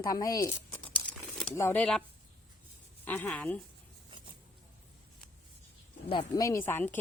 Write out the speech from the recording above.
ทำให้ เราได้รับ อาหาร แบบไม่มีสารเค